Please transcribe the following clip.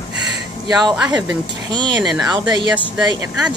Y'all, I have been canning all day yesterday, and I